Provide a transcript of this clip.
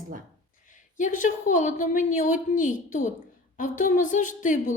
Як же холодно мені одній тут, а вдома завжди було.